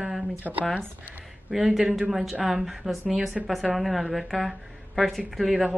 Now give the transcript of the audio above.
Mis papás really didn't do much. Los niños se pasaron en la alberca practically the whole.